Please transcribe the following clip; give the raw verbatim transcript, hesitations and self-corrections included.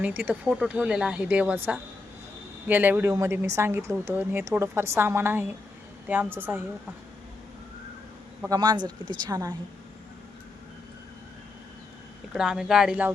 आणि तिथं फोटो ठेवलेला आहे देवाचा. गेल्या व्हिडिओमध्ये मी सांगितलं होतं. आणि हे थोडंफार सामान आहे ते आमचंच आहे हो का. बघा मांजर किती छान आहे. इकडं आम्ही गाडी लावतो.